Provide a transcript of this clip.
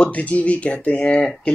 बुद्धिजीवी कहते हैं कि।